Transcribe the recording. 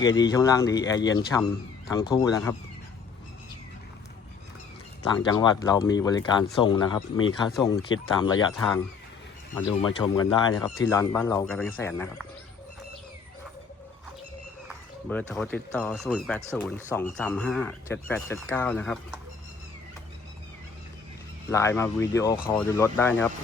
กียร์ดีช่วงล่างดีแอร์เย็นฉ่ำทั้งคู่นะครับ ต่างจังหวัดเรามีบริการส่งนะครับ มีค่าส่งคิดตามระยะทาง มาดูมาชมกันได้นะครับ ที่ร้านบ้านเรากำแพงแสนนะครับ เบอร์โทรติดต่อ 0802357879 นะครับไลน์มาวิดีโอคอลดูรถได้นะครับ